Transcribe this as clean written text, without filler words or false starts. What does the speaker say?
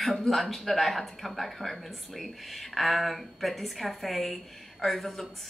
From lunch that I had to come back home and sleep. But this cafe overlooks